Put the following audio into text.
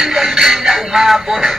Hindi na umabot.